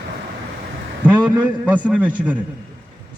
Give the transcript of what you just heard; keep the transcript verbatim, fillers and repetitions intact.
Değerli basın emekçileri,